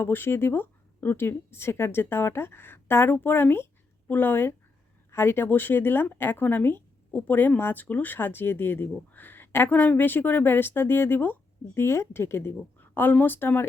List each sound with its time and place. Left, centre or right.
0.0 s speech: left